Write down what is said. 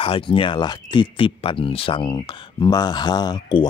Hanyalah titipan Sang Maha Kuasa.